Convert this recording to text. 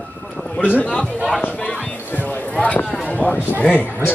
What is it? Dang, that's